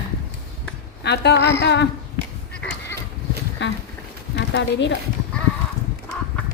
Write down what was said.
เอาต่อ เอาต่อ อ่ะ เอาต่อดีๆ ลูก